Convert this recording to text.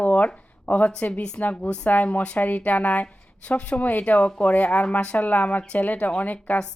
ও হচ্ছে বিছনা গুছায়, মশারি টানায়, সবসময় এটা ও করে। আর মাশাল্লাহ আমার ছেলেটা অনেক কাজ।